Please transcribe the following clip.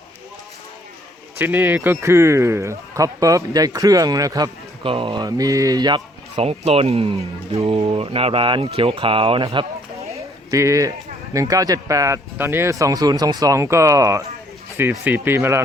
ที่นี่ก็คือคอปเปอร์ยายเครื่องนะครับ ก็มียักษ์สองตนอยู่หน้าร้านเขียวขาวนะครับ ปี 1978 ตอนนี้ 2022 ก็ 44 ปีมาแล้ว